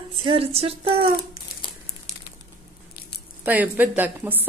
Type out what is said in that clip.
سيارة شرطة. طيب بدك مص.